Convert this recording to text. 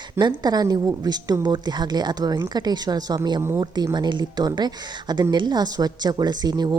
ನಂತರ ನೀವು ವಿಷ್ಣು ಮೂರ್ತಿ ಆಗಲಿ ಅಥವಾ ವೆಂಕಟೇಶ್ವರ ಸ್ವಾಮಿಯ ಮೂರ್ತಿ ಮನೆಯಲ್ಲಿತ್ತು ಅಂದರೆ ಅದನ್ನೆಲ್ಲ ಸ್ವಚ್ಛಗೊಳಿಸಿ ನೀವು.